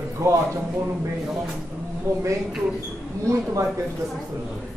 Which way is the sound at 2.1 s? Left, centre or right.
Right.